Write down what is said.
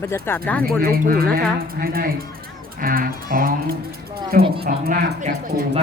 รรยากาศด้านบนองค์ปู่นะคะ ให้ได้ ของโชคของลาภจากปู่บ้าง